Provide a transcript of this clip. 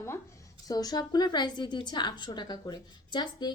So সবগুলোর price দিয়ে দিয়েছে 800 টাকা করে। জাস্ট।